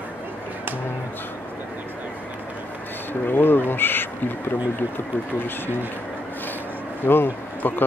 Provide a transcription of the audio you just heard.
Вот. Все, вот он шпиль прям идет такой тоже синенький. И он пока.